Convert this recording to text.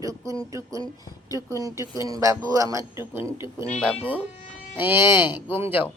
টুকুন টুকুন টুকুন টুকুন বাবু, আমার টুকুন টুকুন বাবু। হ্যাঁ, ঘুম যাও।